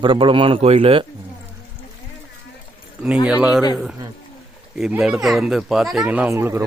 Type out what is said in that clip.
பிரபலமான கோயில். நீங்கள் எல்லோரும் இந்த இடத்த வந்து பார்த்தீங்கன்னா உங்களுக்கு.